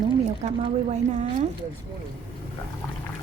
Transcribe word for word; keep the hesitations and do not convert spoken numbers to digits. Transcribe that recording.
น้องเหมียวกลับมาไวๆนะ This morning.